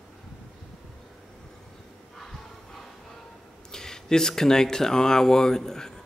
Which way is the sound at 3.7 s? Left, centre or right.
Centre.